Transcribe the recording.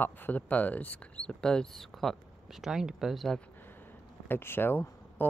Up for the birds, because the birds, quite strange, birds have eggshell.